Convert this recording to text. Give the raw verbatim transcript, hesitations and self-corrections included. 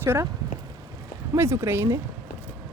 Вечора. Ми з України.